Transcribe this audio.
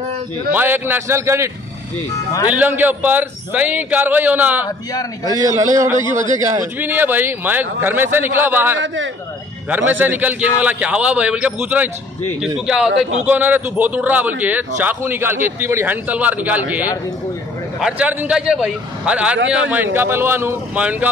मैं एक national cadet, इन लोगों के ऊपर सही कार्रवाई होना। भाई ये लड़ाई होने की वजह क्या है? कुछ भी नहीं है भाई, मैं घर में से निकला बाहर, घर में से निकल के बोला क्या हुआ भाई बोल के पूछ रहा हूँ किसको क्या होता है, तू कौन है, तू बहुत उड़ रहा बोल के चाकू निकाल के इतनी बड़ी हैंड तलवार निकाल के हर 4 दिन का ही है भाई, हर 8 दिन मैं इनका पहलवान हूँ, मैं उनका।